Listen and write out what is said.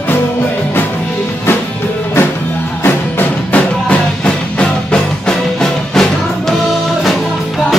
(no speech)